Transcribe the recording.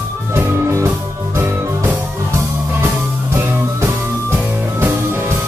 (no speech)